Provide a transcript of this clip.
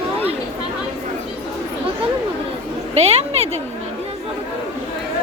Hayır. Bakalım mı biraz? Beğenmedin mi? Biraz daha bakalım mı?